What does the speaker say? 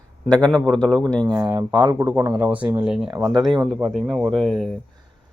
இந்த கன்றை பொறுத்தளவுக்கு நீங்கள் பால் கொடுக்கணுங்கிற அவசியம் இல்லைங்க. வந்ததையும் வந்து பார்த்திங்கன்னா ஒரே.